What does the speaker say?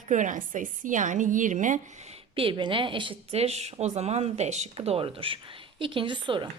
Öğrenci sayısı yani 20 birbirine eşittir. O zaman D şıkkı doğrudur. İkinci soru.